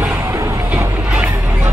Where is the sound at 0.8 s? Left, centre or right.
Right.